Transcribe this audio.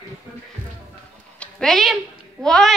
Ready? One.